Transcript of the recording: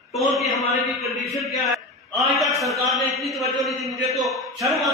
Town की हमारे की कंडीशन क्या है, आज तक सरकार ने इतनी तवज्जो नहीं दी। मुझे तो शर्म।